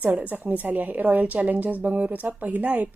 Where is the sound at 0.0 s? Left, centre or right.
Right.